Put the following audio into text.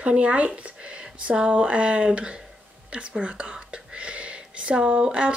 28th. So that's what I got. So